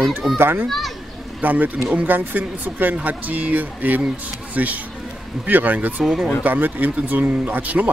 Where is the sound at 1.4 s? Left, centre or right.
Right.